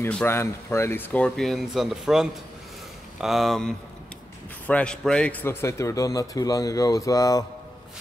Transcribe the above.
Brand Pirelli Scorpions on the front. Fresh brakes, looks like they were done not too long ago as well.